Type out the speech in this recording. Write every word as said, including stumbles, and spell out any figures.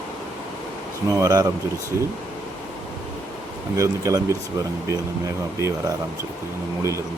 Snow வர ஆரம்பிச்சிருச்சு. அங்கேருந்து கிளம்பிருச்சு பாருங்க. அப்படியே அந்த மேகம் அப்படியே வர ஆரம்பிச்சிருக்கு அந்த மூலையிலேருந்து.